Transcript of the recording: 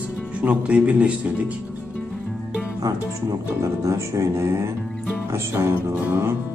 Şu noktayı birleştirdik. Artık şu noktaları da şöyle aşağıya doğru.